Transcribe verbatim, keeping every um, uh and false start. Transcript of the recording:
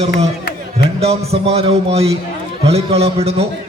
ചേർന്ന് രണ്ടാം സമ്മാനവുമായി കളിക്കളം വിടുന്നു.